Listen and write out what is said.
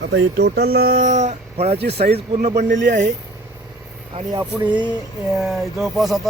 आता ही टोटल फळाची साईज पूर्ण बनलेली आहे आणि आपण ही जवळपास आता.